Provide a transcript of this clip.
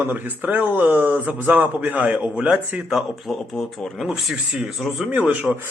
Норгестрел запобігає овуляції та оплодотворенню. Ну, всі зрозуміли, що